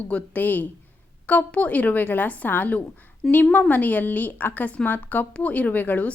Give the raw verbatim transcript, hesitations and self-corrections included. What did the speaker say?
ಗೊತ್ತೇ? ಕಪ್ಪು ಇರುವೆಗಳ ಸಾಲು. ನಿಮ್ಮ ಮನೆಯಲ್ಲಿ ಅಕಸ್ಮಾತ್ ಕಪ್ಪು ಇರುವೆಗಳು.